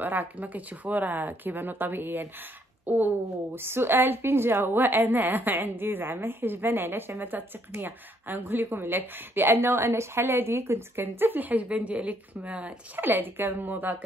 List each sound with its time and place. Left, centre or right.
0.0 s a woman's voice: right
12.9 s a woman's voice: right